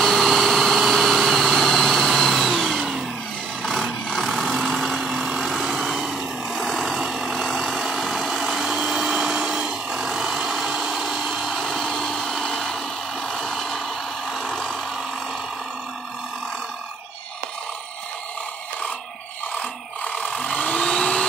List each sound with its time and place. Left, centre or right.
0.0 s vehicle: centre
4.3 s vehicle: centre
4.6 s vehicle: centre
6.5 s vehicle: centre
7.0 s vehicle: centre
7.4 s vehicle: centre
7.7 s vehicle: centre
8.7 s a sound: centre
11.7 s vehicle: centre
12.0 s a sound: centre
19.6 s a sound: left